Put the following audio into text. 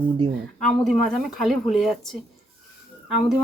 আমুদি মাছ, আমি খালি ভুলে যাচ্ছি। আমুদি।